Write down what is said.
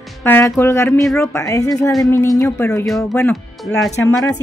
Para colgar mi ropa, esa es la de mi niño, pero yo, bueno, la chamarra sí.